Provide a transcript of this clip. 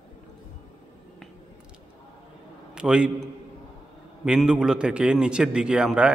ওই বিন্দুগুলো থেকে নিচের দিকে আমরা